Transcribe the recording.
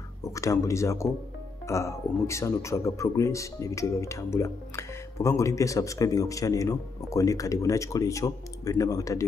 Okutambulizaako omukisa n'otulaga progress n'ebintu ebiba bitambula. Bw'obanga oli mpya, subscribinga ku channel eno, okone kade. Bw'onaakikola ekyo, bwe tunaba nga.